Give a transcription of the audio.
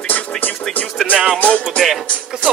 Used to, now I'm over that. 'Cause